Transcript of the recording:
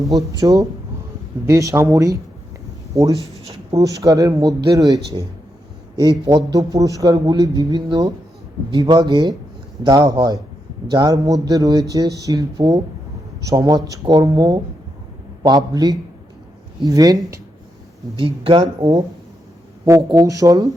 সর্বোচ্চ বেসামরিক পুরস্কারের মধ্যে রয়েছে। এই পদ্ম পুরস্কারগুলি বিভিন্ন বিভাগে দেওয়া হয়, যার মধ্যে রয়েছে শিল্প, সমাজকর্ম, পাবলিক ইভেন্ট, বিজ্ঞান ও প্রকৌশল।